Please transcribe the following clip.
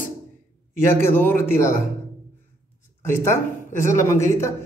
Ya quedó retirada. Ahí está, esa es la manguerita.